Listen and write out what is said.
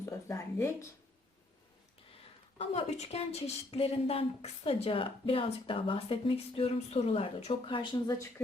Özellik. Ama üçgen çeşitlerinden kısaca birazcık daha bahsetmek istiyorum. Sorularda çok karşınıza çıkıyor.